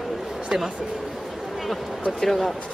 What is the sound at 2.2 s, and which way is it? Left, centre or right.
Speech, centre.